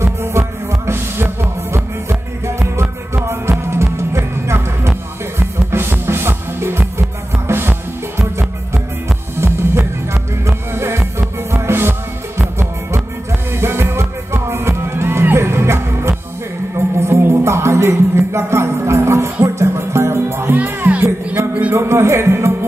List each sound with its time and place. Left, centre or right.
0.0 s music: right
9.4 s music: right
13.5 s music: right
20.5 s music: right
21.4 s a sound: right
21.7 s music: right